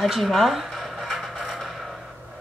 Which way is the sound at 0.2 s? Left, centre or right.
Centre.